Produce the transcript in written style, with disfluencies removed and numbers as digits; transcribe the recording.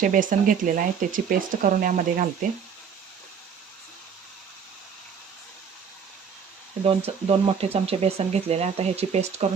बेसन घेतलेलं आहे, त्याची पेस्ट करून यामध्ये घालते. दोन मोठे चमचे बेसन घेतलेले आहे. आता ह्याची पेस्ट करून.